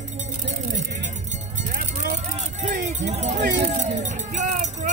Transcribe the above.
Yeah, bro, keep it clean, keep it clean. Good job, bro.